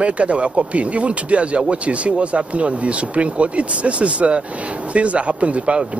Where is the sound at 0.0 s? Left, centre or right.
Right.